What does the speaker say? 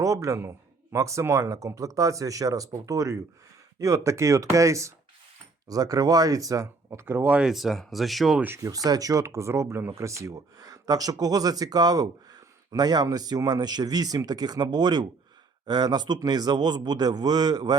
Зроблено. Максимальна комплектація, ще раз повторюю. І от такий от кейс. Закривається, відкривається, защолочки, все чітко зроблено, красиво. Так що, кого зацікавив, в наявності у мене ще 8 таких наборів. Наступний завоз буде в